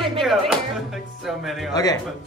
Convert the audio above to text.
Make it bigger. Like so many. Okay.